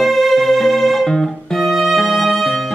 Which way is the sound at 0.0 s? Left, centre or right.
Centre.